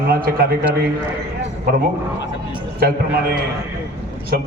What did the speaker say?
मंडळाचे कार्यकारी प्रमुख, त्याचप्रमाणे.